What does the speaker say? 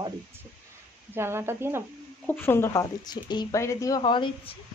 দিচ্ছে, জানলাটা দিয়ে না খুব সুন্দর হাওয়া দিচ্ছে, এই বাইরে দিয়েও হাওয়া দিচ্ছে।